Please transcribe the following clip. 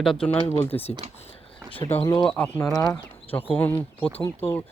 সেটার জন্য আমি বলতেছি, সেটা হলো আপনারা যখন প্রথম তো।